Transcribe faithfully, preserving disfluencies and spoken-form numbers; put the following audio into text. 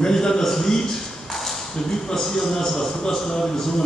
Wenn ich dann das Lied Revue passieren lasse, was Lukas gerade gesungen